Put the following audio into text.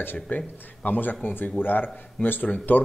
PHP. Vamos a configurar nuestro entorno.